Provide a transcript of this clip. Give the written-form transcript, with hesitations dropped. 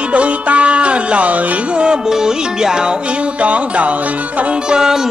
Đôi ta lời hứa buổi vào yêu trọn đời không quên.